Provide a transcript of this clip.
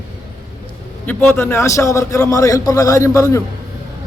ഇപ്പോൾ തന്നെ ആശാ വർക്കർമാരെ ഹെൽപ്പറുടെ കാര്യം പറഞ്ഞു.